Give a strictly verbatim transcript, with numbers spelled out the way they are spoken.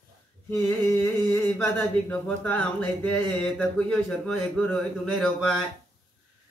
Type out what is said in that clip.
Hi bada bigno pota onglai de ta kuyo shormo guru tunai rok bai.